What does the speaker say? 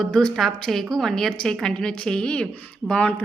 వద్దు, స్టాప్ చేయకు, 1 ఇయర్ చేయి, కంటిన్యూ చేయి, బాగుంటుంది.